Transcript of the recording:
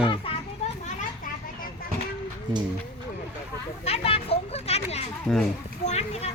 สาไปเบิ่งหมอลำสาประจำตำแหน่ง กันว่าสูงคือกันเนี่ย หวานนี่ก็